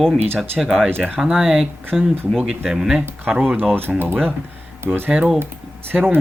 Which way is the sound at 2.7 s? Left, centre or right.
Centre.